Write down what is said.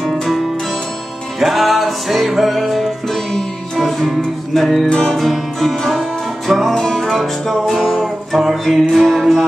God save her, please, 'cause she's nailed in some drugstore parking lot.